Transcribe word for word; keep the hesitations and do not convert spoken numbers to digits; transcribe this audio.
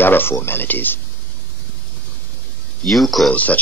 Other formalities. You call such